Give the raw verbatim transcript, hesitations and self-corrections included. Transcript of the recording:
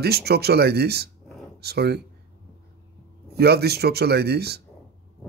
This structure like this, sorry, you have this structure like this.